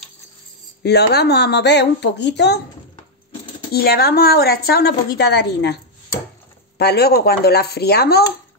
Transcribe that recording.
Lo vamos a mover un poquito y le vamos ahora a echar una poquita de harina. Para luego cuando la friamos.